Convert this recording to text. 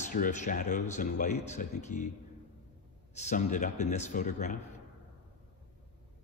Master of shadows and light, I think he summed it up in this photograph.